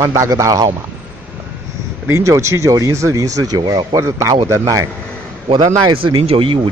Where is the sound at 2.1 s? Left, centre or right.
Right.